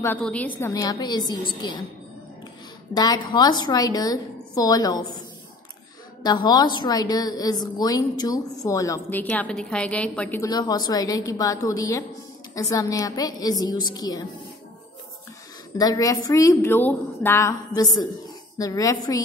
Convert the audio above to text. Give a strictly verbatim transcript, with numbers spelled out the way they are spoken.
बात हो रही है, इसलिए हमने यहाँ पे is use किया है। That horse rider fall off. The horse rider is going to fall off. देखिए यहाँ पे दिखाया गया एक particular horse rider की बात हो रही है, इसलिए हमने यहाँ पे is use किया है। The referee blow the whistle. The referee.